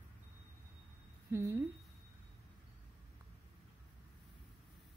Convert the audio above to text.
Hmm?